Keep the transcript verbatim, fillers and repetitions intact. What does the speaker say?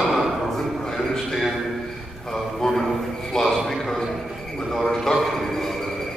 I'm not Mormon. I understand uh, Mormon philosophy because my daughters talk to me about that.